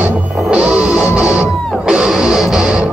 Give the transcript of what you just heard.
(no speech)